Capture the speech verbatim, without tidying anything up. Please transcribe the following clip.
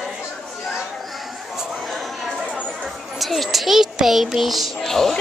Two teeth, baby. Hold.